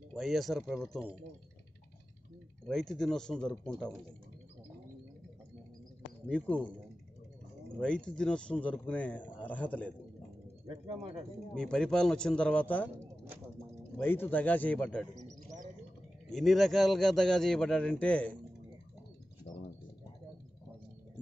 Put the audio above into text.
వైఎస్ఆర్ ప్రభుత్వం రైతు దినోత్సవం జరుపుకుంటా ఉంది. మీకు రైతు దినోత్సవం జరుపుకునే అర్హత లేదు. మీ పరిపాలన వచ్చిన తర్వాత రైతు దగా చేయబడ్డాడు. ఎన్ని రకాలుగా దగా చేయబడ్డాడంటే,